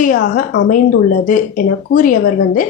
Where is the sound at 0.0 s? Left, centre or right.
Left.